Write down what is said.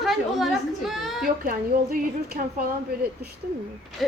Hal olarak mı? Yok yani yolda yürürken falan böyle düştün mü?